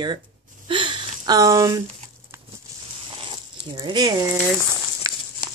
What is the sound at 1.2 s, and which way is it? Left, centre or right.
Speech, centre.